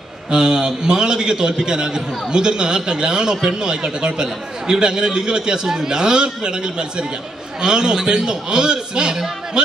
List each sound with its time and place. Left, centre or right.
0.3 s a man's voice: right